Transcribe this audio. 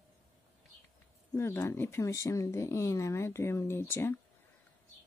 Buradan ipimi şimdi iğneme düğümleyeceğim.